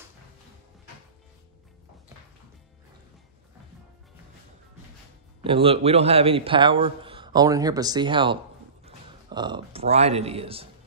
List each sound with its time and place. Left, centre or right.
5.4 s a man's voice: centre